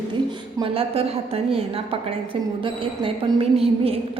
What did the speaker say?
मला तर हाताने आहे ना पकड्यांचे मोदक येत नाही, पण मी नेहमी एक.